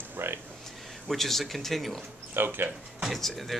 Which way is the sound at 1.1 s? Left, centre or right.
Centre.